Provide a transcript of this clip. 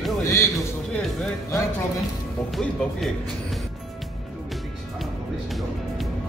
There you go, sir. Cheers, mate. No problem. Well, please, both of you. Big spanner for this job.